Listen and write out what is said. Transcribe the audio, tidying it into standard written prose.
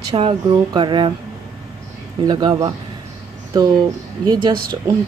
अच्छा ग्रो कर रहा है लगा हुआ। तो ये जस्ट उन।